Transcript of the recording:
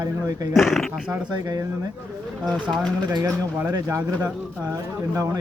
കാര്യങ്ങളുമായി കൈകാര്യം, ഹസാഡസായി കൈകാര്യം ചെയ്യുന്ന സാധനങ്ങൾ കൈകാര്യം ചെയ്യുമ്പോൾ വളരെ ജാഗ്രത ഉണ്ടാവണം.